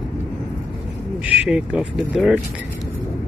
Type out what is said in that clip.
Shake off the dirt.